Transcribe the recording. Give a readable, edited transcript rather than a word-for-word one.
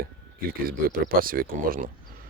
Кількість боєприпасів, яку можна.